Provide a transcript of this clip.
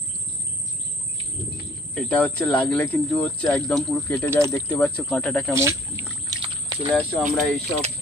এটা হচ্ছে লাগলে কিন্তু হচ্ছে একদম পুরো কেটে যায়, দেখতে পাচ্ছ কাঁটাটা কেমন। চলে আসো, আমরা এইসব।